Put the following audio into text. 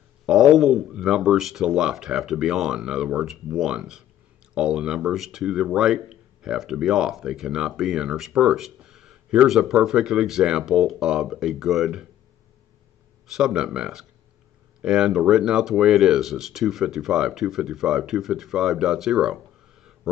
All the numbers to the left have to be on, in other words, ones. All the numbers to the right have to be off. They cannot be interspersed. Here's a perfect example of a good subnet mask. And written out the way it is, it's 255, 255, 255.0.